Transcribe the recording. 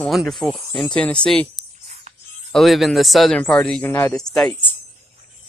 Wonderful in Tennessee. I live in the southern part of the United States.